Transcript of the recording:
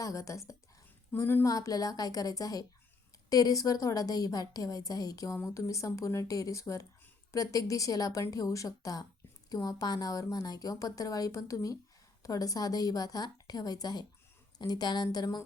लागत असतात. म्हणून मग आपल्याला काय करायचं आहे, टेरेसवर थोडा दही भात ठेवायचा आहे किंवा मग तुम्ही संपूर्ण टेरेसवर प्रत्येक दिशेला पण ठेवू शकता किंवा पानावर म्हणा किंवा पत्रवाळी पण तुम्ही थोडासा हा दही भात हा ठेवायचा आहे. आणि त्यानंतर मग.